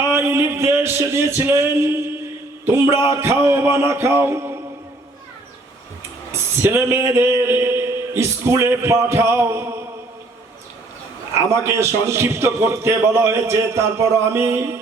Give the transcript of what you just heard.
তাই নির্দেশ দিয়েছিলেন, তোমরা খাও বা না খাও, ছেলে মেয়েদের স্কুলে পাঠাও। আমাকে সংক্ষিপ্ত করতে বলা হয়েছে, তারপর আমি।